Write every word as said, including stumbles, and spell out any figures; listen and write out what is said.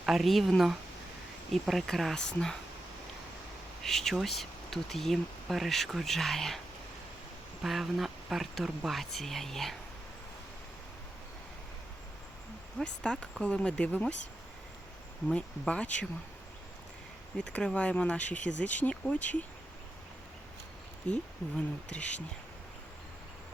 Рівно і прекрасно. Щось тут їм перешкоджає. Певна пертурбація є. Ось так, коли ми дивимось, ми бачимо. Відкриваємо наші фізичні очі і внутрішні.